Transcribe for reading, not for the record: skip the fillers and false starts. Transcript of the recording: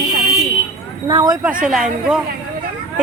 না, ওই পাশে লাইন গো।